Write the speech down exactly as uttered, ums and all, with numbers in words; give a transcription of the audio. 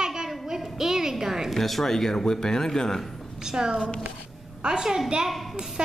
I got a whip and a gun. That's right, you got a whip and a gun. So, also that.